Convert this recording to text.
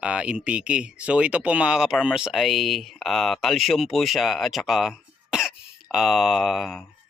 NPK. So ito po, mga ka-farmers, ay calcium po siya at saka